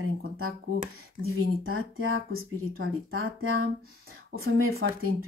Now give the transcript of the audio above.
În contact cu divinitatea, cu spiritualitatea, o femeie foarte intuitivă.